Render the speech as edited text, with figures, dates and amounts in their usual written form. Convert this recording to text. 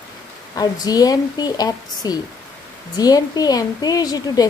আৰু GNP FC, GNP MPৰ যিটো।